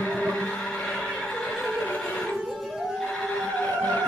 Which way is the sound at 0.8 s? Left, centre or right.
Centre.